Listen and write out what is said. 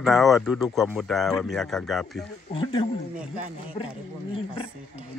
Na hao wadudu kwa muda wa miaka ngapi? Nimekaa naye karibu miaka 6.